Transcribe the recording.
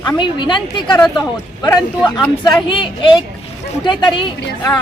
आम्ही विनंती करत आहोत, परंतु आमचाही एक कुठेतरी.